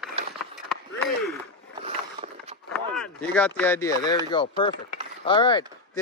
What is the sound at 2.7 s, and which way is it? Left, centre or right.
Speech, centre.